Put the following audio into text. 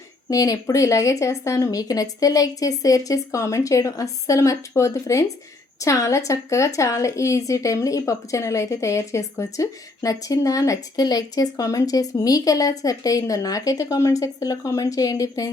నేను ఎప్పుడు ఇలాగే చేస్తాను. మీకు నచ్చితే లైక్ చేసి, షేర్ చేసి, కామెంట్ చేయడం అస్సలు మర్చిపోవద్దు ఫ్రెండ్స్. చాలా చక్కగా చాలా ఈజీ టైంలో ఈ పప్పు శనగలు అయితే తయారు చేసుకోవచ్చు. నచ్చిందా? నచ్చితే లైక్ చేసి, కామెంట్ చేసి, మీకు ఎలా సెట్ అయిందో నాకైతే కామెంట్ సెక్షన్లో కామెంట్ చేయండి ఫ్రెండ్స్.